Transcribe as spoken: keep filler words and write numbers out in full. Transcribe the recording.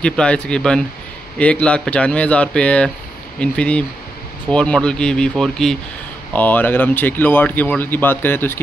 की प्राइस तकरीबन एक लाख पचानवे हज़ार रुपये है इन्फिनी फोर मॉडल की, we four की। और अगर हम छः किलो वाट के मॉडल की बात करें तो इसकी।